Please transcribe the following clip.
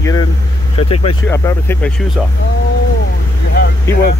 Get in. Should I take my shoe? I better take my shoes off. Oh, you have. He won't.